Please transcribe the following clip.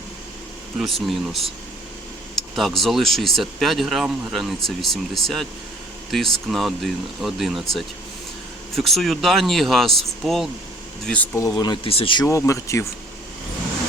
Плюс-мінус. Так, золи 65 грам, границя 80, тиск на 1, 11. Фіксую дані, газ в пол, 2500 обертів.